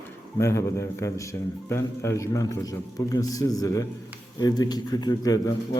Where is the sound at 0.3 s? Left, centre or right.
Centre.